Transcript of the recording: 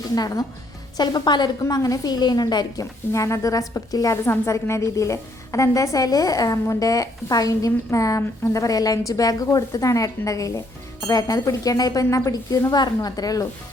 ഉണ്ടായിരുന്നു. ചിലപ്പോൾ പലർക്കും അങ്ങനെ ഫീൽ ചെയ്യുന്നുണ്ടായിരിക്കും ഞാനത് റെസ്പെക്റ്റ് ഇല്ലാതെ സംസാരിക്കുന്ന രീതിയിൽ. അതെന്താ വെച്ചാൽ അമ്മുന്റെ പായുന്റെയും എന്താ പറയുക ലഞ്ച് ബാഗ് കൊടുത്തതാണ് ഏട്ടന്റെ കയ്യിൽ. അപ്പോൾ ഏട്ടനത് പിടിക്കാണ്ടായപ്പോൾ എന്നാൽ പിടിക്കുമെന്ന് പറഞ്ഞു, അത്രേ ഉള്ളൂ.